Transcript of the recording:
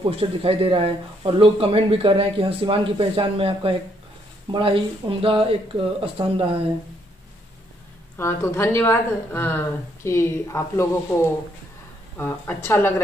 Poster दिखाई दे रहा है और लोग कमेंट भी कर रहे हैं कि हाँ, सिवान की पहचान में आपका एक बड़ा ही उम्दा एक स्थान रहा है। हाँ, तो धन्यवाद कि आप लोगों को अच्छा लग रहा।